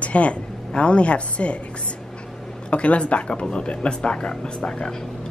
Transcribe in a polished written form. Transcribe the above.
10. I only have 6. Okay, let's back up a little bit. Let's back up. Let's back up.